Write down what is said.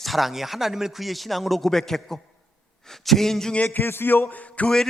사랑의 하나님을 그의 신앙으로 고백했고 죄인 중에 괴수요 교회를